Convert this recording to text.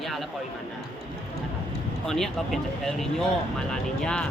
ญาและปริมาณน้ำนะครับตอนนี้เราเปลี่ยนจากเอลนีโญมาลานีญา